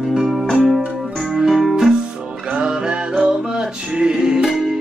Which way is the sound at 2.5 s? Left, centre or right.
Right.